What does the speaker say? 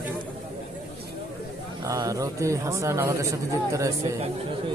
রতি হাসান আমাদের সাথে যুক্ত রয়েছে।